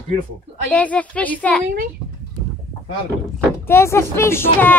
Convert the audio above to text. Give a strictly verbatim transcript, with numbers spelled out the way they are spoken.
Beautiful. Are you, There's a fish there. Are you filming me? There's a fish there.